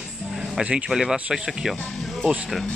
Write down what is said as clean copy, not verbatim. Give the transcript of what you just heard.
Mas a gente vai levar só isso aqui, ó. Ostra.